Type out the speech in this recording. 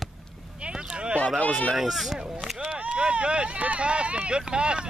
Wow, that was nice. Good, good, good. Good passing, good passing.